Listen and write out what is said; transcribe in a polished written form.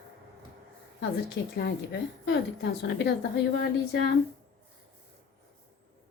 Hazır kekler gibi. Böldükten sonra biraz daha yuvarlayacağım.